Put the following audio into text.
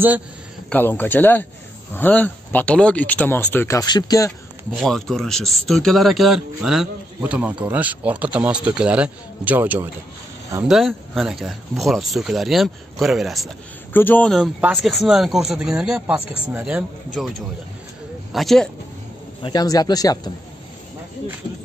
Kolonkachalar, aha, потолок, ikki tomon стойка вшивка, bu holat ko'rinishi стойка lar akalar. Mana bu tomon ko'rinish, orqa tomon стойка lari joy-joyida. Hamda mana akalar, bu holat стойка lari ham ko'raverasizlar. Ko'jonim, pastki qismlarini ko'rsatganlarga pastki qismlari ham joy-joyida. Aka, akamiz gaplashyaptimi?